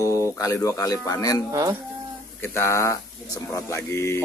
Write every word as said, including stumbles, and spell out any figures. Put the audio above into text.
Kali dua kali panen Hah? Kita semprot lagi.